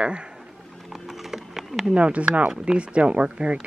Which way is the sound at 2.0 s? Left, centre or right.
Right.